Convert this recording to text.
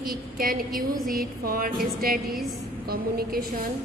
can use it for studies, communication.